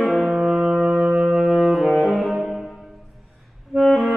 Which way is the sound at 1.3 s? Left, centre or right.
Centre.